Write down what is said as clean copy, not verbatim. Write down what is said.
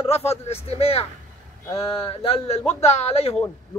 رفض الاستماع للمدعى عليهم.